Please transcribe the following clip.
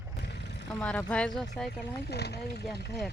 અમારા ભાઈ જો સાયકલ હાંકીને આવી ગયા ને.